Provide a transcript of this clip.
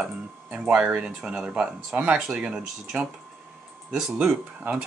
Button and wire it into another button. So I'm actually going to just jump this loop. I'm